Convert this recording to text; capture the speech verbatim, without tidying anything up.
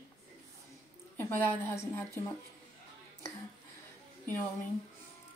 If my dad hasn't had too much, you know what I mean.